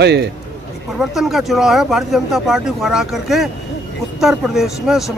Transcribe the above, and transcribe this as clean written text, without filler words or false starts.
परिवर्तन का चुनाव है। भारतीय जनता पार्टी को हरा करके उत्तर प्रदेश में।